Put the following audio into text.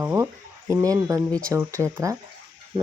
ನಾವು ಇನ್ನೇನು ಬಂದ್ವಿ ಚೌಟ್ರಿ ಹತ್ರ.